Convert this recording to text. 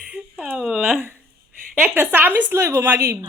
আল্লাহ, একটা চামিচ লইব মাগি।